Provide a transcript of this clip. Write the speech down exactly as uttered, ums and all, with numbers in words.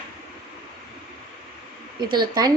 இதில் தண்ணி.